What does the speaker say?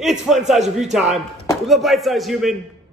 It's fun size review time with a bite-sized human.